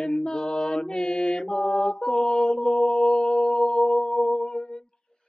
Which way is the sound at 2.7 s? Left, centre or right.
Centre.